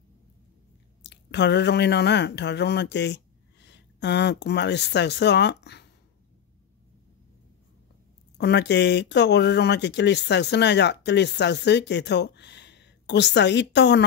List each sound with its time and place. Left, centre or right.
1.0 s speech: left
8.4 s speech: left